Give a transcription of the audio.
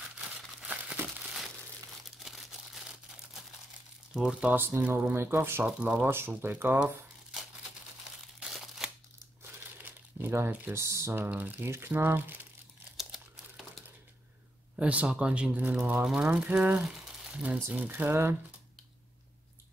Որ 19 օրում եկավ, շատ լավ է, շուտ եկավ։ Իրա հետ էս գիրքն է։ Էս ականջին դնելու հարմարանքը, հենց ինքը։